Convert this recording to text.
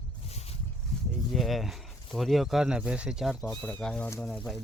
એ જે ધોરિયો કર ને ભેંસે ચાર તો આપણે કાંઈ વાંધો નહીં ભાઈ.